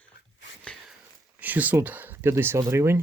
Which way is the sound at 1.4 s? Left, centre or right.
Right.